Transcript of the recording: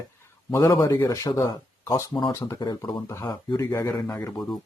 ಮೊದಲ ಬಾರಿಗೆ ರಷ್ಯಾದ ಕಾಸ್ಮೋನಾಟ್ಸ್ ಅಂತ ಕರೆಯಲ್ಪಡುವಂತಹ ಯೂರಿ ಗ್ಯಾಗರಿನ್ ಆಗಿರ್ಬೋದು.